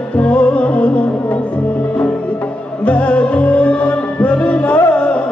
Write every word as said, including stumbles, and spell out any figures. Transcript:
تۆزی دەروون پڕ.